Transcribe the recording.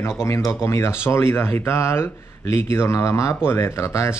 No comiendo comidas sólidas y tal, líquidos nada más, pues de tratar.